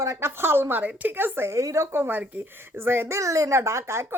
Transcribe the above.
একটা ফাল মারে, ঠিক আছে, এইরকম আর কি, যে দিল্লি না ঢাকা।